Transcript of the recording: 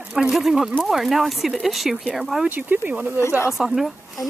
I really want more. Now I see the issue here. Why would you give me one of those, Alessandra?